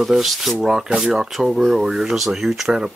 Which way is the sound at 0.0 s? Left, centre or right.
Centre.